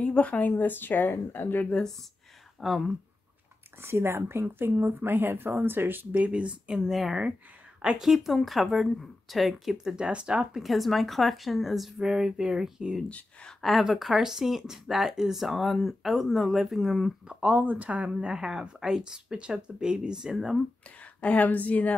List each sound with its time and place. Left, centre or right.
0.0 s a woman's voice: left
2.6 s speech: centre
3.8 s speech: right
4.7 s speech: right
6.1 s speech: right
6.7 s speech: centre
8.0 s speech: centre
9.9 s speech: right
10.6 s speech: centre
13.6 s speech: centre
17.3 s speech: right
17.6 s speech: right
18.2 s speech: centre
21.0 s a woman's voice: left